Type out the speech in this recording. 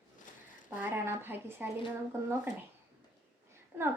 അപ്പോൾ ആരാണ് ആ ഭാഗ്യശാലി എന്ന് നമുക്കൊന്ന് നോക്കണ്ടേ? നോക്കാം.